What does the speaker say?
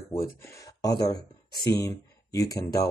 With other theme, you can download.